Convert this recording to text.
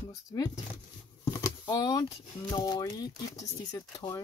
Musste mit. Und neu gibt es diese tollen.